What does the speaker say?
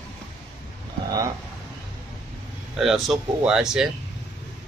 Đó. Đây là shop cũ của ICS.